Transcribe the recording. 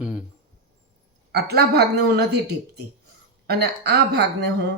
આટલા ભાગને હું નથી ટીપતી અને આ ભાગને હું.